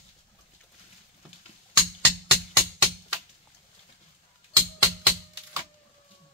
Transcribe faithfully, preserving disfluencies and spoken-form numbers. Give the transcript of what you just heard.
(no speech)